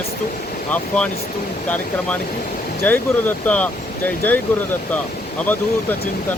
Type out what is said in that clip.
చేస్తూ ఆహ్వానిస్తూ ఈ కార్యక్రమానికి జై గురుదత్త, జై జై గురుదత్త. అవధూత చింతన.